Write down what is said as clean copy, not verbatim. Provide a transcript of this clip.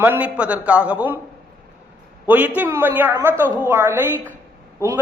மன்னிப்பதற்காகவும், வயுத்திம்ம நிஅமதஹு அலைக்.